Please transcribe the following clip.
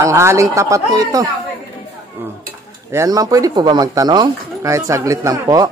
Tanghaling tapat po ito. Ayan ma'am, pwede po ba magtanong? Kahit saglit lang po.